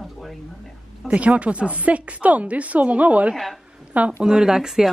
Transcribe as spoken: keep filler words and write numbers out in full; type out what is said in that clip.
Det kan vara tjugohundrasexton, det är så många år. Ja, och nu är det dags igen.